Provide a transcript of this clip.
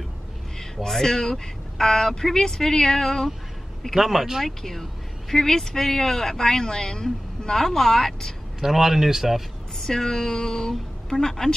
Why? So, previous video, because not much. I like you. Previous video at Vineland, not a lot. Not a lot of new stuff. So we're not unsure.